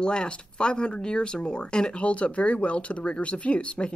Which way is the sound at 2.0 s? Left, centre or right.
Left.